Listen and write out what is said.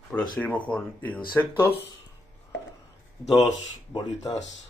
Proseguimos con insectos. Dos bolitas.